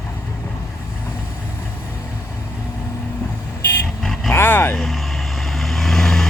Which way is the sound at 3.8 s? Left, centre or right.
Centre.